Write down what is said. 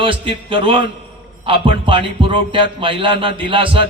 व्यवस्थित करून आपण पाणी पुरवठ्यात महिलांना दिलासा.